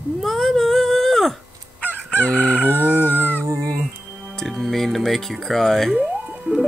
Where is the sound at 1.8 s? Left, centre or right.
Left.